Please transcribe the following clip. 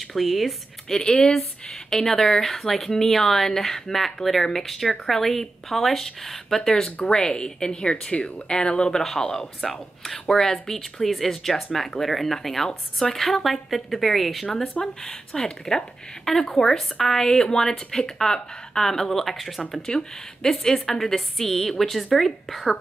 Please. It is another like neon matte glitter mixture Crelly polish, but there's gray in here too and a little bit of hollow. So whereas Beach Please is just matte glitter and nothing else. So I kind of like the variation on this one, so I had to pick it up. And of course I wanted to pick up a little extra something too. This is Under the Sea, which is very purple.